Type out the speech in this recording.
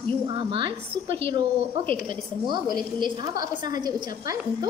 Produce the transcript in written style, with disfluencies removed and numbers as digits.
You are my superhero. Okey, kepada semua boleh tulis apa-apa sahaja ucapan untuk.